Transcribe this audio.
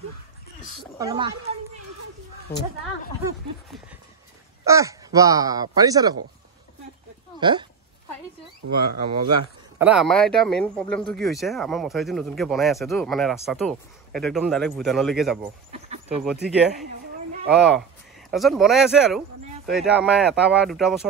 বা পাৰিছা দেখোন, হে বাহ মজা। মানে আমাৰ এতিয়া মেইন প্ৰব্লেমটো কি হৈছে, আমাৰ মথাউৰিটো নতুনকৈ বনাই আছেতো, মানে ৰাস্তাটো এইটো একদম ডাইৰেক্ট ভূটানলৈকে যাব। তো গতিকে তাৰপিছত বনাই আছে আৰু। তো এতিয়া আমাৰ এটা বা দুটা বছৰ।